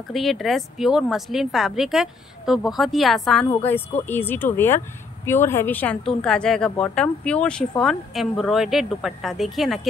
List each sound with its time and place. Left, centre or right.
0.1 s speech: centre